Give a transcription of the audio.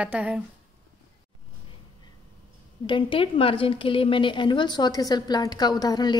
जाता है। Dentate margin के लिए मैंने annual saw thistle plant का उदाहरण ले।